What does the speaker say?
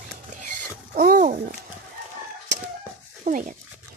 This. Oh no. Oh my god.